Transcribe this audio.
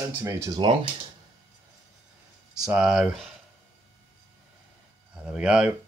Centimeters long. So there we go.